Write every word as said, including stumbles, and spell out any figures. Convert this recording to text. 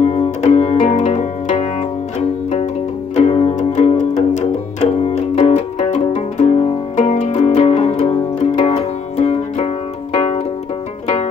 (no speech)